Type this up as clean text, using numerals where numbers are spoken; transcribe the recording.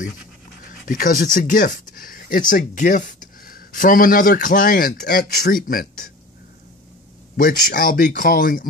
Because it's a gift. It's a gift from another client at treatment, which I'll be calling.